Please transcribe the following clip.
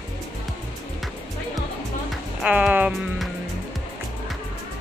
嗯。